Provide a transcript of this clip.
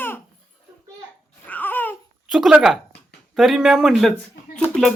चुकलं का? तरी म्या म्हणलंच चुकलं.